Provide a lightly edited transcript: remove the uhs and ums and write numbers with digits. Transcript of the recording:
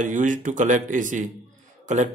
Used to collect AC.